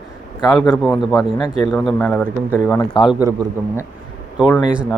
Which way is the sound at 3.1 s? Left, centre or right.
Centre.